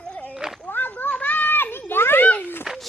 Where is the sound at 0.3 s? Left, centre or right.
Centre.